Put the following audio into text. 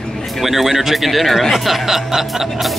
Winner, winner, chicken dinner. Huh?